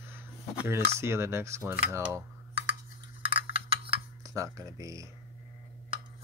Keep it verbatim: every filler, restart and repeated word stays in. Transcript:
You're gonna see in the next one how it's not gonna be.